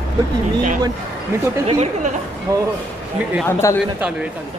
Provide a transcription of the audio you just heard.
बघ की, मी टोटल हो, मी थांब, चालू आहे ना, चालू आहे, चालू आहे.